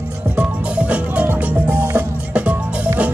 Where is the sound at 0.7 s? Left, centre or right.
Right.